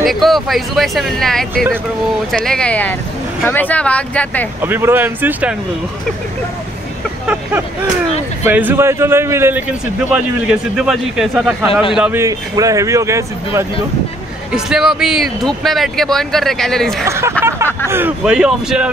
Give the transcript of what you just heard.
देखो फैजू भाई से मिलने आए थे इधर पर, वो चले गए यार, हमेशा भाग जाते हैं। अभी bro MC stand bro. Faizu भाई तो नहीं मिले लेकिन सिद्धू पाजी मिल गए। सिद्धू पाजी कैसा था खाना पीना? भी पूरा हेवी हो गया सिद्धू पाजी को, इसलिए वो अभी धूप में बैठ के बर्न कर रहे कैलोरीज। वही ऑप्शन।